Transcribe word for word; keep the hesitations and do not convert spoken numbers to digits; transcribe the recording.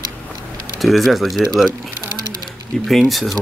Dude, this guy's legit. Look, he paints his